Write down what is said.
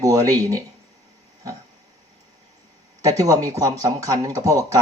บัวรี่นี่ แต่ที่ว่ามีความสำคัญนั้นก็เพราะว่า